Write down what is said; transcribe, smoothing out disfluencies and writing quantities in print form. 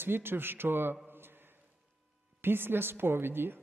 Свідчив, що після сповіді.